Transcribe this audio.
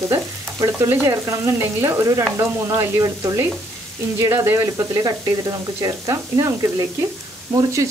വെളുത്തുള്ളി ചേർക്കണം എന്നുണ്ടെങ്കിൽ ഒരു രണ്ടോ മൂന്നോ അല്ലി വെളുത്തുള്ളി ഇഞ്ചിയുടെ അതേ വലിപ്പത്തിൽ കട്ട് ചെയ്തിട്ട് നമുക്ക് ചേർക്കാം. ഇനി നമുക്കിതിലേക്ക് മുറിച്ച്.